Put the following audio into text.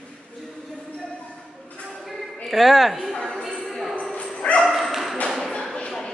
Good.